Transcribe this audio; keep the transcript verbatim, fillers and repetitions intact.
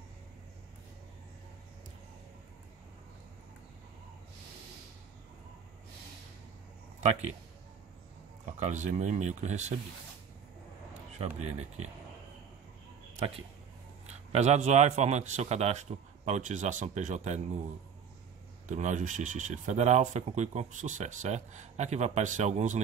Tá aqui. Localizei meu e-mail que eu recebi. Deixa eu abrir ele aqui. Tá aqui. Prezado usuário, informando que seu cadastro para utilização do P J E no Tribunal de Justiça do Distrito Federal foi concluído com sucesso, certo? Aqui vai aparecer alguns links.